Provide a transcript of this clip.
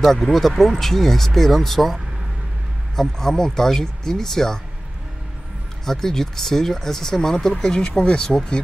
Da grua tá prontinha, esperando só a montagem iniciar. Acredito que seja essa semana, pelo que a gente conversou aqui.